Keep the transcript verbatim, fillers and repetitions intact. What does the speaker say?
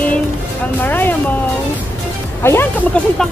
In Al Maryah Mall. Ayan, magkasintang.